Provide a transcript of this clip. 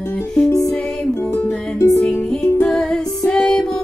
The same old men singing the same old.